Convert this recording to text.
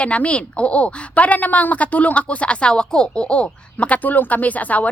Namin. Oo. Para namang makatulong ako sa asawa ko. Oo. Makatulong kami sa asawa.